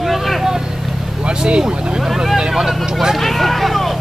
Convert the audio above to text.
Igual sí, porque también, por ejemplo, tenemos muchos jugadores.